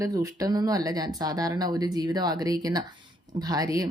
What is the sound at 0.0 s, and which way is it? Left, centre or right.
A woman's voice, centre.